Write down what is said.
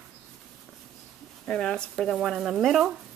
And as for the one in the middle,